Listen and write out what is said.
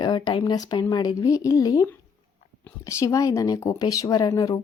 ಟೈಮ್ನ ಸ್ಪೆಂಡ್ ಮಾಡಿದ್ವಿ. ಇಲ್ಲಿ ಶಿವ ಇದ್ದಾನೆ, ಕೋಪೇಶ್ವರನ.